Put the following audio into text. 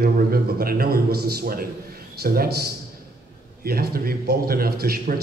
Don't remember, but I know he wasn't sweating. So that's, you have to be bold enough to spritz.